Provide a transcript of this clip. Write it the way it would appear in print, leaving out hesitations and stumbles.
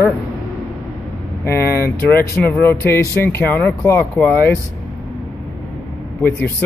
And direction of rotation counterclockwise with your